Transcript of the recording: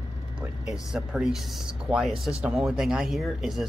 But it's a pretty quiet system. Only thing I hear is this